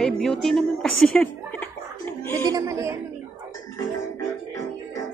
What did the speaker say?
Eh, beauty naman kasi yan. Pwede naman i-ano eh.